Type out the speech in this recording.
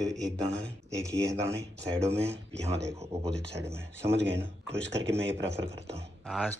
एक दाना है, एक ये है दाने साइडों में है, यहाँ देखो ऑपोजिट साइड में, समझ गए ना। तो इस करके मैं ये प्रेफर करता हूँ। आज।